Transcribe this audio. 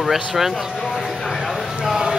Restaurant.